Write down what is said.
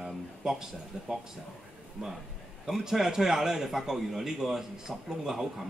Boxer The Boxer 咁啊，咁吹下吹下咧就發覺原來呢個10窿嘅口琴。